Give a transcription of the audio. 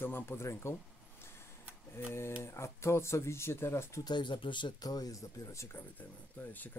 To mam pod ręką. A to, co widzicie teraz tutaj w zaplecze, to jest dopiero ciekawy temat. To jest ciekawy.